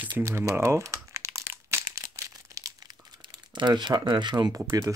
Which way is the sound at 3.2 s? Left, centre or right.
Right.